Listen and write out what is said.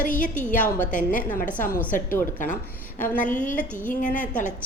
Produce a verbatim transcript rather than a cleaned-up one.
ചെറിയ തീയാവുമ്പോൾ തന്നെ നമ്മുടെ സമൂസ ഇട്ട് കൊടുക്കണം. നല്ല തീ ഇങ്ങനെ തിളച്ച്.